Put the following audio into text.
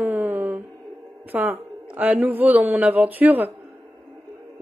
Enfin, à nouveau dans mon aventure.